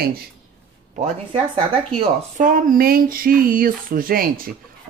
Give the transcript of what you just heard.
Gente, podem ser assadas aqui, ó. Somente isso, gente.